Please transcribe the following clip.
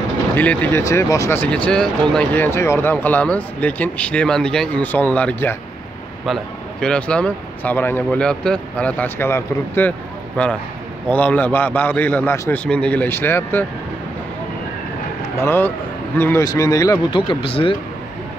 Biletigacha, boshqasigacha qo'ldan kelgancha yordam qilamiz, lekin ishlayman degan insonlarga. Mana ko'ryapsizlarmi? Собрание bo'lyapti. Mana tachkalar turibdi. Mana odamlar bag'dagilar, ночной smendagilar ishlayapti. Mana дневной smendagilar, bu только bizni.